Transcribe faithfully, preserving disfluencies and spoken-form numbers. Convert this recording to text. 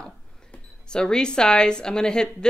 So resize, I'm gonna hit this.